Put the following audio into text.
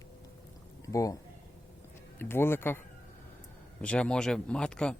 Бо в вуликах вже може матка.